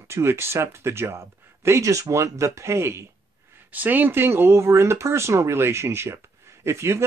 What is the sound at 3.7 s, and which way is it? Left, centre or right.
Speech, right.